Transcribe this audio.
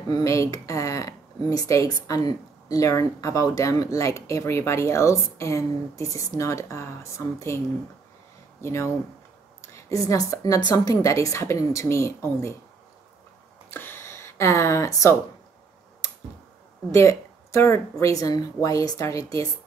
Make mistakes and learn about them like everybody else. And this is not something, you know, this is not something that is happening to me only. So the third reason why I started this